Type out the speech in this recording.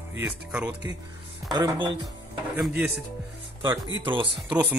Есть короткий рымболт М10. Так, и трос. Трос у